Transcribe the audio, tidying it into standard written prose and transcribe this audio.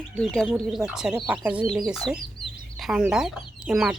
দুইটা মুরগির বাচ্চারে পাকা ঝুলে গেছে ঠান্ডায়। এ মাঠ।